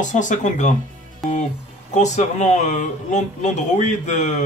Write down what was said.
150 grammes. Concernant l'Android,